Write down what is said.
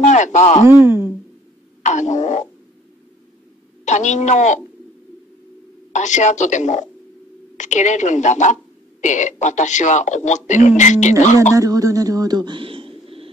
まえば、他人の足跡でもつけれるんだなって私は思ってるんですけど。なるほど、なるほど。